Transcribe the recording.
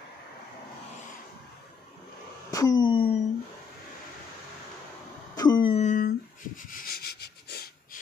Pooh. Pooh.